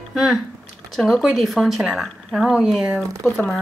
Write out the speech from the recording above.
整个柜底封起来了，然后也不怎么。